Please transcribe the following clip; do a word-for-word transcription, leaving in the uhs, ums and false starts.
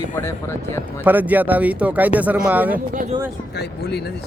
પડે ફરજિયાત. ફરજિયાત આવે, એ તો કાયદેસરમાં આવે. કાંઈ બોલી નથી.